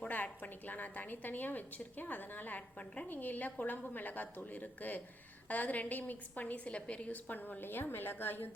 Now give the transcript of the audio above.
கூட ஆட் பண்ணிக்கலாம். நான் தனித்தனியாக வச்சுருக்கேன், அதனால் ஆட் பண்ணுறேன். நீங்கள் இல்லை குழம்பு மிளகாத்தூள் இருக்குது, அதாவது ரெண்டையும் மிக்ஸ் பண்ணி சில பேர் யூஸ் பண்ணுவோம் இல்லையா, மிளகாயும்.